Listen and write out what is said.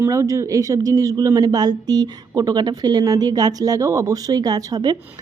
তোমরাও এইসব জিনিসগুলো মানে বালতি কোটোকাটা ফেলে না দিয়ে গাছ লাগাও, অবশ্যই গাছ হবে।